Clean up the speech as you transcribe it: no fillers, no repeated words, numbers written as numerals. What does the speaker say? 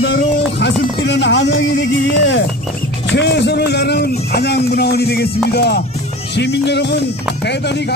바로 가슴 뛰는 안양이 되기 위해 최선을 다하는 안양문화원이 되겠습니다. 시민 여러분, 대단히.